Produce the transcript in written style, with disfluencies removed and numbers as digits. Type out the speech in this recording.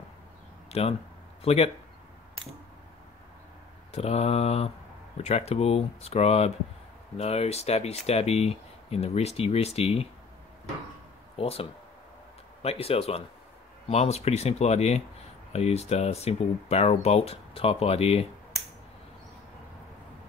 Done. Flick it. Ta-da! Retractable scribe. No stabby stabby in the wristy wristy. Awesome. Make yourselves one. Mine was a pretty simple idea. I used a simple barrel bolt type idea.